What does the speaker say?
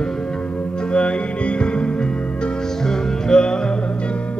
Bunga ini sembah.